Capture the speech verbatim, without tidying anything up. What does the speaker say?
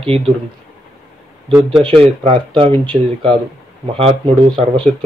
దుర్ దుర్దశ ప్రస్తావించేది కాదు. మహాత్ముడు సర్వశత్రు.